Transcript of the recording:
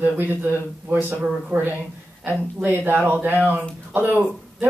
We did the voiceover recording and laid that all down. Although there